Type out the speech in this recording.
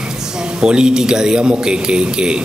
Política, digamos, que